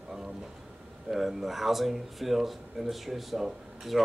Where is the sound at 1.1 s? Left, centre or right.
Centre.